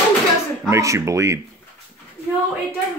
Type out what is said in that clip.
it doesn't. It makes you bleed. No, it doesn't.